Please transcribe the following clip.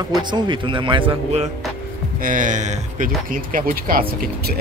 A rua de São Vitor, né? Mais a rua Pedro V, que é a rua de casa. Só que